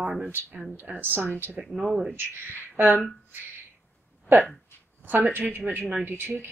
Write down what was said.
Environment and scientific knowledge. But Climate Change Convention 92.